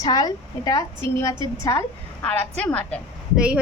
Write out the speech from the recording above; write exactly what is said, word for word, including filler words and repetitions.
ঝাল, এটা চিংড়ি মাছের ঝাল, আর আছে মাটন। তো এই।